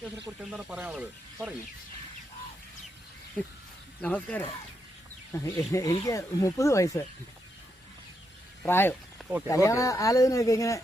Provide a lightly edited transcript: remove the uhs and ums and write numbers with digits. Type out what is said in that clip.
കേസിനെ കുറിച്ച് എന്താണ് പറയാനുള്ളത്? പറയൂ. നമസ്കാരം. എനിക്ക് 30 വയസ്സ് പ്രായം. കല്യാണ ആലോചനയൊക്കെ ഇങ്ങനെ.